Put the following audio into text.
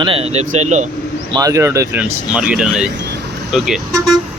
Left సైడ్లో market ఉంటుంది friends, market అనేది. ఓకే.